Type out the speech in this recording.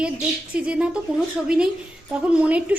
দেখছি যে না তো কোনো ছবি নেই, তখন মনে একটু।